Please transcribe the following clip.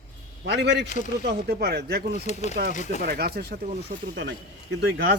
পারিবারিক শত্রুতা হতে পারে, যে কোনো শত্রুতা হতে পারে, গাছের সাথে কোনো শত্রুতা নাই, কিন্তু এই গাছ।